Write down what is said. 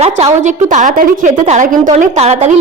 চাও যে একটু তাড়াতাড়ি খেতে, তারা কিন্তু অনেক তাড়াতাড়ি।